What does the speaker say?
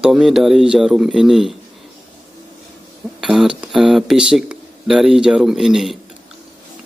Anatomi dari jarum ini, fisik dari jarum ini.